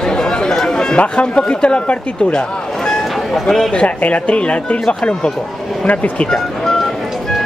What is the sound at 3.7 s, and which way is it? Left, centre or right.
Speech, left.